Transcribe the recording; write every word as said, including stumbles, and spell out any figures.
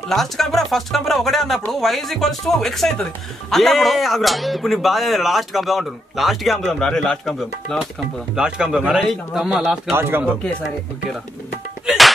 Last company first company ఒకటే అన్నప్పుడు y is equals to x అవుతుంది అన్నప్పుడు. ఆగురా, ఇప్పుడు నీ బాధ లాస్ట్ కంపుదాం అంటున్నాను. లాస్ట్ కంపుదాం రా, లాస్ట్ కంపుదాం, లాస్ట్ కంపుదాం, లాస్ట్ కంపుదాం, అరే తమ్మ లాస్ట్ లాస్ట్ కంపుదాం. ఓకే సరే ఓకేరా.